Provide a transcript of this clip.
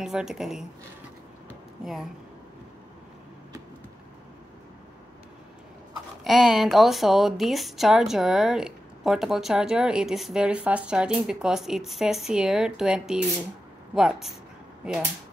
Vertically. Yeah. And also this charger, portable charger, it is very fast charging because it says here 20 watts. Yeah.